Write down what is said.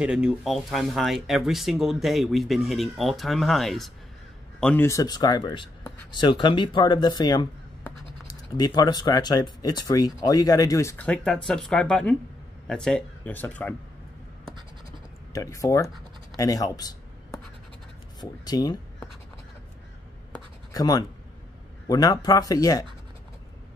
Hit a new all-time high every single day. We've been hitting all-time highs on new subscribers. So come be part of the fam. Be part of Scratch Life. It's free. All you got to do is click that subscribe button. That's it. You're subscribed. 34, and it helps. 14. Come on. We're not profit yet.